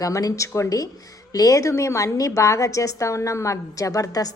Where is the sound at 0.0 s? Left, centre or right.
Left.